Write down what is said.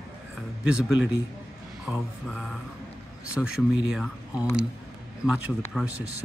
Visibility of social media on much of the process.